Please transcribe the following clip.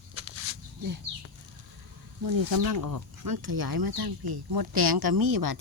เด้ มื้อนี้กำลังออก มันขยายมาทางพี้ มดแดงก็มีบาด